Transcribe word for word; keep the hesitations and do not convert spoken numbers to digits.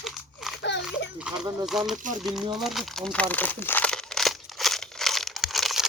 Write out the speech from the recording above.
Yukarıda mezarlık var, bilmiyorlar da onu tarif ettim.